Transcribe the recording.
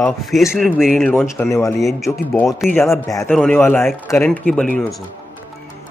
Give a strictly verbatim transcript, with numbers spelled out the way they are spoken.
Facelift variant launch करने वाली है, जो कि बहुत ही ज़्यादा बेहतर होने वाला है करंट की बलेनो से।